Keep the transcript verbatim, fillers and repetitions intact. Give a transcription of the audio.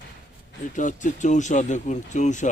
এটা হচ্ছে চৌসা, দেখুন চৌসা।